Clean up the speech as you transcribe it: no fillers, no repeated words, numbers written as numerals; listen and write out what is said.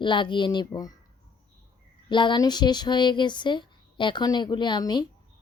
লাগিয়ে নিব। লাগানো শেষ হয়ে গেছে। এখন এগুলি আমি